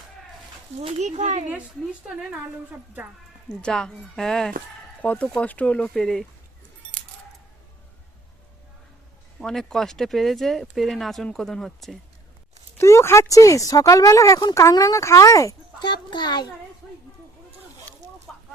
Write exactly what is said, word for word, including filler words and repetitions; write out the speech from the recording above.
মুরগি খায়। নিস তো নে, নাহলে সব যা। যা, হ্যাঁ, কত কষ্ট হলো পেরে, অনেক কষ্টে পেরেছে, পেরে নাচন কদন হচ্ছে। তুইও খাচ্ছিস সকালবেলা? এখন কাংরাঙা খায়? সব খাই।